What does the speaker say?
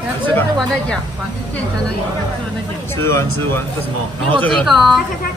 吃完再讲，反正现成的有，吃完再讲。吃完吃完，这什么？然后这个。哦。